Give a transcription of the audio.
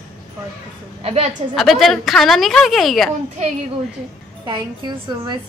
अबे अच्छे से। अबे तेरा खाना नहीं खा के आई क्या? କୁନ୍ଥେଇକି କହୁଛି। Thank you so much.